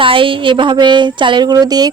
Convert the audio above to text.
তাই এভাবে চালের গুঁড়ো দিয়েই।